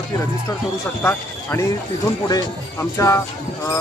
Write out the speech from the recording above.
Register करू शकता आणि तिथून पुढे आमच्या.